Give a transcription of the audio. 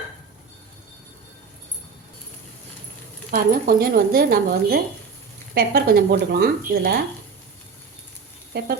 பாருங்கள், கொஞ்சோண்டு வந்து நம்ம வந்து பெப்பர் கொஞ்சம் போட்டுக்கலாம். இதில் பெப்பர்.